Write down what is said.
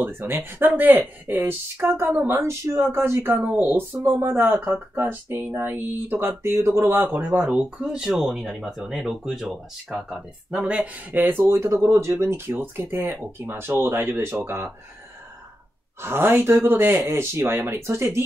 ですよね。なので、シカ科の満州アカジカのオスのまだ角化していないとかっていうところは、これは6条になりますよね。6条がシカ科です。なので、そういったところを十分に気をつけておきましょう。大丈夫でしょうか。はい。ということで、C は誤り。そして D。